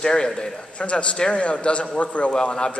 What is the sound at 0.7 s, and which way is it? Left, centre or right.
A man's voice, left.